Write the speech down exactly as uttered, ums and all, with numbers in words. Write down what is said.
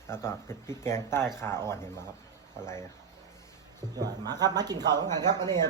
แล้วก็เผ็ดพริกแกงใต้ขาอ่อนเห็นไหมครับอะไรอะ สุดยอดมาครับมากินข้าวกันครับอันนี้